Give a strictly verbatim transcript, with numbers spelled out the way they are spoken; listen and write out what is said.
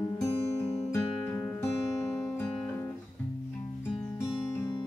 (no speech)